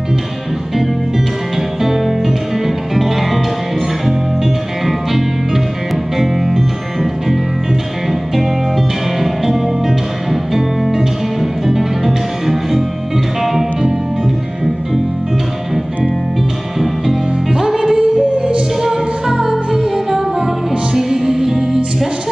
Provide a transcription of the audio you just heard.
Honeybee, she don't come here no more. She stretched.